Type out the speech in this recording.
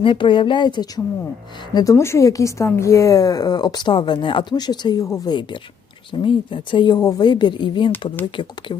Не проявляється чому? Не тому, що якісь там є обставини, а тому, що це його вибір. Розумієте? Це його вибір, і він по двойки кубків.